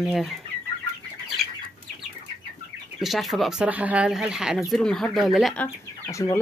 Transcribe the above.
مش عارفه بقى بصراحة هل هلحق أنزله النهارده ولا لا، عشان والله.